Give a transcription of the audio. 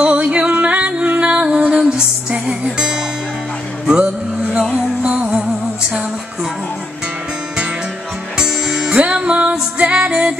You might not understand, but a long, long time ago, Grandma's daddy.